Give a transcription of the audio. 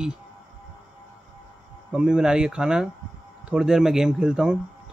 Mummy बना रही है खाना, थोड़ी देर मैं गेम खेलता हूँ।